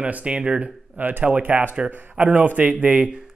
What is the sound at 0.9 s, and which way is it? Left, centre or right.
Speech, right.